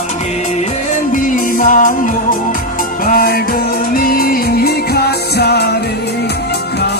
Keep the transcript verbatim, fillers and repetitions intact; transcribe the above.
Gen bimango Bible ni katare.